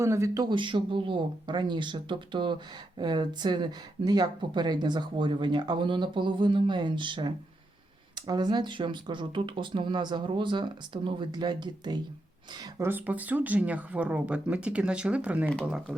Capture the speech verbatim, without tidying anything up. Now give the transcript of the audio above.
Від того, що було раніше. Тобто е, це не як попереднє захворювання, а воно наполовину менше. Але знаєте, що я вам скажу? Тут основна загроза становить для дітей. Розповсюдження хвороби, ми тільки почали про неї балакали.